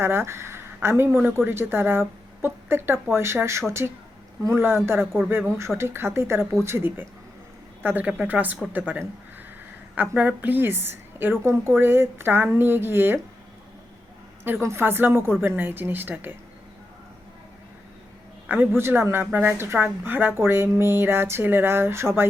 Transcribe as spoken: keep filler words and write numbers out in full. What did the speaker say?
তারা, আমি মনে করি যে তারা প্রত্যেকটা পয়সার সঠিক মূল্যায়ন তারা করবে এবং সঠিক খাতেই তারা পৌঁছে দিবে। তাদেরকে আপনারা ট্রাস্ট করতে পারেন। আপনারা প্লিজ এরকম করে ত্রাণ নিয়ে গিয়ে এরকম ফাজলামো করবেন না এই জিনিসটাকে। আমি বুঝলাম না, আপনারা একটা ট্রাক ভাড়া করে মেয়েরা ছেলেরা সবাই।